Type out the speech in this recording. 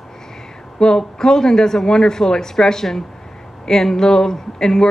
Well, Colton does a wonderful expression in words.